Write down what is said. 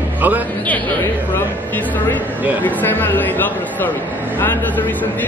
Okay. Yeah. From history. Yeah. Because I'm a love story. And that's the reason.